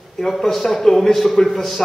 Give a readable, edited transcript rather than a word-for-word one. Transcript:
E ho messo quel passaggio.